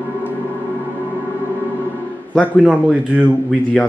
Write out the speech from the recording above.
Like we normally do with the